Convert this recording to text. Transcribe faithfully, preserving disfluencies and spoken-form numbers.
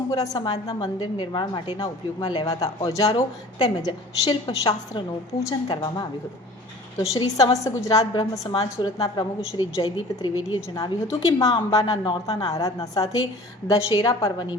સોમપુરા સમાજના મંદિર નિર્માણ માટેના ઉપયોગમાં લેવાતા ઓજારો તેમજ શિલ્પશાસ્ત્રનું પૂજન કરવામાં આવ્યું હતું. તો શ્રી સમસ્ત ગુજરાત બ્રહ્મ સમાજ સુરતના પ્રમુખ શ્રી જયદીપ ત્રિવેદીએ જણાવ્યું હતું કે મા અંબાના નોરતાના આરાધના સાથે દશેરા પર્વની.